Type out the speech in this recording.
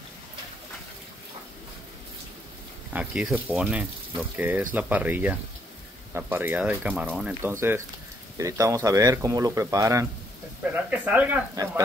Aquí se pone lo que es la parrilla, la parrillada del camarón. Entonces, ahorita vamos a ver cómo lo preparan. Esperar que salga.